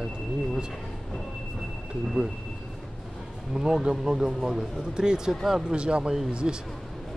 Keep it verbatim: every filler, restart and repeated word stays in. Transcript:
И вот как бы много-много-много. Это третий этаж, друзья мои, здесь.